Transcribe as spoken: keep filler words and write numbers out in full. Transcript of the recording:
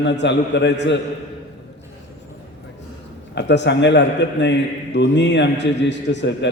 चालू करायचं. आता सांगायला हरकत नाही, दोन्ही आमचे ज्येष्ठ सहकारी.